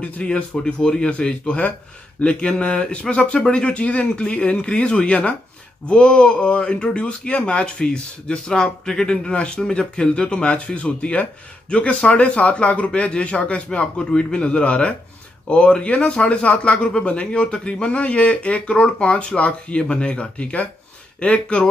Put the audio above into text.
43 years 44 years as तो है, लेकिन इसमें सबसे बड़ी जो चीज़ इंक्रीज हुई है ना, वो इंट्रोड्यूस किया मैच फीस। जिस तरह आप क्रिकेट इंटरनेशनल में जब खेलते हो तो मैच फीस होती है, जो कि 7.5 लाख रुपए है। जय शाह का इसमें आपको ट्वीट भी नजर आ रहा है, और ये ना 7.5 लाख रुपए बनेंगे और तकरीबन ना ये 1 करोड़ 5 लाख ये बनेगा, ठीक है। 1 करोड़।